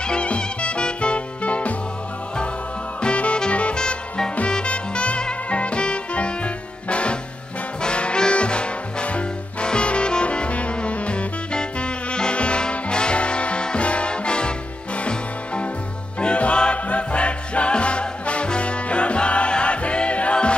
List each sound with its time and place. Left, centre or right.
0.0 s music: left
3.0 s music: left